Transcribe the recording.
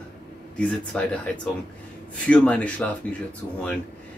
Diese zweite Heizung für meine Schlafnische zu holen.